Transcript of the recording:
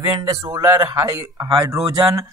Wind, solar, hydrogen.